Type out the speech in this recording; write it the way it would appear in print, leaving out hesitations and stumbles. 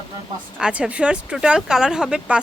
আচ্ছা viewers, total colour হবে।